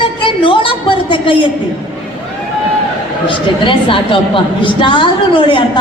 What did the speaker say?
ನೋಡಕ್ ಬರುತ್ತೆ ಕೈ ಎತ್ತಿ. ಇಷ್ಟಿದ್ರೆ ಸಾಕಪ್ಪ, ಇಷ್ಟಾದ್ರೂ ನೋಡಿ ಅರ್ಥ.